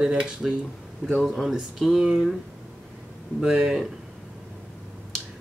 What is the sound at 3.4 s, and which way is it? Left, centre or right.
Speech, centre.